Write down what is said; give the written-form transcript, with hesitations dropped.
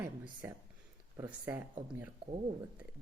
Про все обмірковувати.